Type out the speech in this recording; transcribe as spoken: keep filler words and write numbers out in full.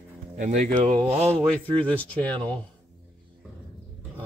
And they go all the way through this channel.